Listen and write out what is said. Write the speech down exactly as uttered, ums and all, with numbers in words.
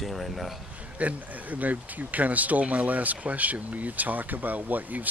Right now. And, and I, you kind of stole my last question. Will you talk about what you've